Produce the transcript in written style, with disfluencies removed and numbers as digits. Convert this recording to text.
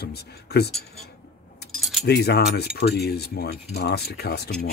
Because these aren't as pretty as my Master Custom